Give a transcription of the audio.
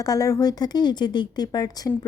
Colour হয়ে থাকে। এই যে দেখতেই পাচ্ছেন।